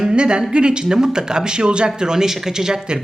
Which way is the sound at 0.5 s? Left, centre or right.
Right.